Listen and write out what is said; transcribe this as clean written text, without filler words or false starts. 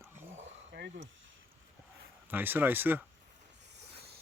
Nice, nice.